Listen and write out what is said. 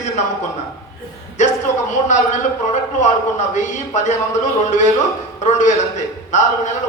నమ్ముకున్నా. Just ఒక 3-4 నెలలు ప్రొడక్ట్లు వాడుకున్నా, 1000, 1500, 2000, 2000 అంతే. 4 నెలలు.